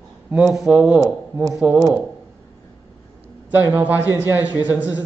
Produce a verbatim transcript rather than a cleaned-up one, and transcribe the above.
Move forward, move forward。这样有没有发现现在学程式是？